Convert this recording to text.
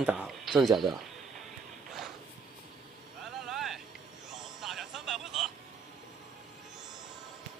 打，真的假的？来来来，给老子大战300回合！